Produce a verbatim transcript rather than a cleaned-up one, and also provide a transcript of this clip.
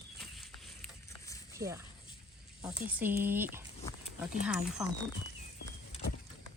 เขี่ย เอาที่สี่ เอาที่หาอยู่ฝั่งพุ่น